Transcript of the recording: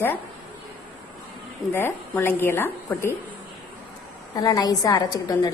இந்த முள்ளங்கியெல்லாம் கொட்டி நல்லா நைஸாக அரைச்சிக்கிட்டு வந்துடலாம்.